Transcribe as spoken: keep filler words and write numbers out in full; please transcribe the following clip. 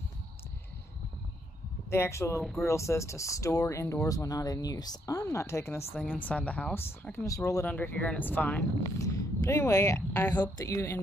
The actual grill says to store indoors when not in use. I'm not taking this thing inside the house. I can just roll it under here and it's fine. But anyway, I hope that you enjoy.